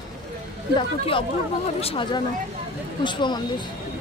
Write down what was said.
দেখো কি অপূর্বভাবে সাজানো পুষ্প মন্দির।